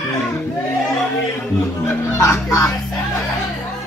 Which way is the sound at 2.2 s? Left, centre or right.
Left.